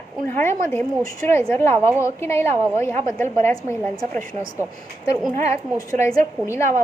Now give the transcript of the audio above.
उन्हाळ्यामध्ये मॉइश्चरायझर लावावं की नाही लावावं ह्याबद्दल बऱ्याच महिलांचा प्रश्न असतो. तर उन्हाळ्यात मॉइश्चरायझर कोणी लावावं?